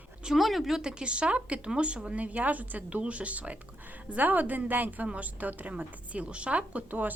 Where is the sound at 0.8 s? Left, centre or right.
Centre.